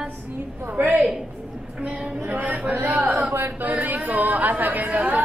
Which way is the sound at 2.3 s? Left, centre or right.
Right.